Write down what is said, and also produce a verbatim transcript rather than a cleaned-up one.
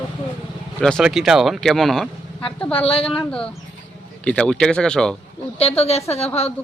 রাস্তাটা কিতা হন, কেমন হন? আর তো ভালো লাগে না তো। কিতা উঠতে গেছে গা সব? উঠে তো গেছে গা, ভাও।